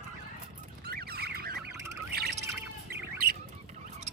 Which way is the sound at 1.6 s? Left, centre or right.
Centre.